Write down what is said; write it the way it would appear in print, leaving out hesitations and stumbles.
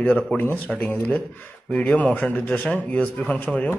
Video recording start ചെയ്യും. ഇതിൽ video motion detection USB function വഴിയും.